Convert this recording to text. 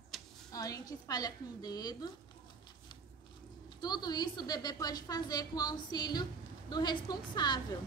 Ó, a gente espalha com o dedo. Tudo isso o bebê pode fazer com o auxílio do responsável.